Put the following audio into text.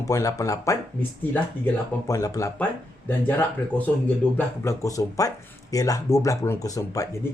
88 mestilah 38.88 dan jarak dari 0 hingga 12.04 ialah 12.04. Jadi